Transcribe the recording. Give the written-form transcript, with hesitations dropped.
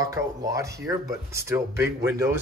Walkout lot here, but still big windows.